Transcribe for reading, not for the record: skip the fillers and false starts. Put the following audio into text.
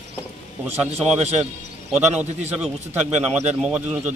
ও শান্তি সমাবেশের প্রধান অতিথি হিসাবে উপস্থিত থাকবেন আমাদের মোহাম্মদ।